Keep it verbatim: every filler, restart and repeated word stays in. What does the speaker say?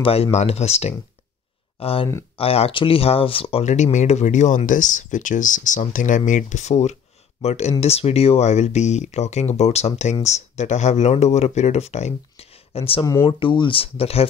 While manifesting. And I actually have already made a video on this, which is something I made before. But in this video, I will be talking about some things that I have learned over a period of time and some more tools that have